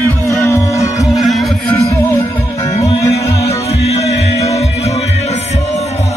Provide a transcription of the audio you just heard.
Koje hoćeš dobro, moja ti je otvorena soba.